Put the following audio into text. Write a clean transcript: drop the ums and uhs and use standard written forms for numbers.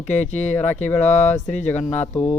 केची राखी वेळ श्री जगन्नाथो.